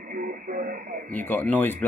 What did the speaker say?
You've got noise.